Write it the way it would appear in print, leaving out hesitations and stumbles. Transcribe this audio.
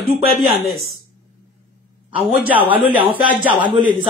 Dúpẹ́ bí anes. Àwọn jà wá lólè, àwọn fẹ́ jà wá lólè ní.